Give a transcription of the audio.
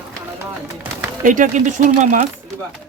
এইটা কিন্তু সুরমা মাছ।